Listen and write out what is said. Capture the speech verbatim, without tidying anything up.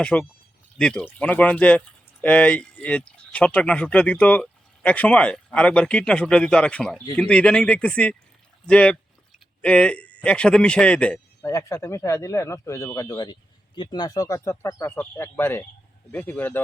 নাশক দিত, মনে করেন যে এই এ, ছত্রাকনাশকটা দিত এক সময়, আরেকবার কীটনাশকটা দিত আরেক সময়। জি, কিন্তু ইদানিং দেখতেছি যে এ, একসাথে মিশাইয়ে দেয়। একসাথে মিশাইয়া দিলে নষ্ট হয়ে যাবে কার্যকারী। কীটনাশক আর ছত্রাকনাশক একবারে বেশি করে দেওয়া।